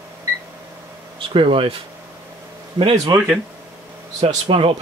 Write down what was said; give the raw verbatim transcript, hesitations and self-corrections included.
Square wave. I mean, it is working. So that's one volt.